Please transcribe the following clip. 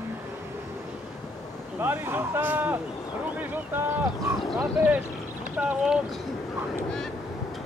Bari žltá, Ruby žltá, Mateš, žltá von.